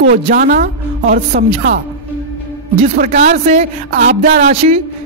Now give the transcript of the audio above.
को जाना और समझा। जिस प्रकार से आपदा राशि